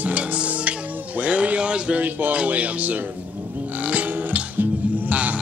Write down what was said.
Yes. Where we are is very far away, observe.